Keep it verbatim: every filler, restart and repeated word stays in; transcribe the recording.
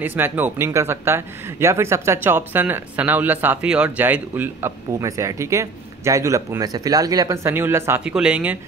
इस मैच में ओपनिंग कर सकता है, या फिर सबसे अच्छा ऑप्शन सनाउल्ला साफ़ी और जाहिद उल अप्पू में से है, ठीक है, जाहिदुल अप्पू में से। फिलहाल के लिए अपन सनीउल्ला साफ़ी को लेंगे।